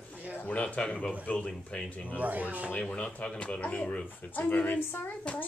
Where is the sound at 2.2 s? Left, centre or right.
Right.